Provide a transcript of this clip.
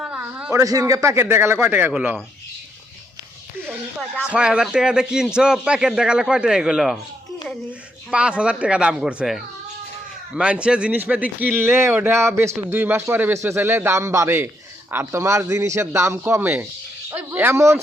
ওটা সেদিনকে প্যাকেট দেখালে কয় টাকা গুলো? 6000 টাকা দিয়ে কিনছো, প্যাকেট দেখালে কয় টাকা গুলো? 5000 টাকা দাম করছে। মানুষের জিনিসপাতি কিনলে ওটা বেশ 2 মাস পরে বেচতে চাইলে দাম বাড়ে, আর তোমার জিনিসের দাম কমে। এমন।